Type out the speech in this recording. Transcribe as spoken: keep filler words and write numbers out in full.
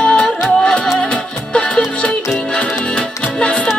Rower to w pierwszej linii.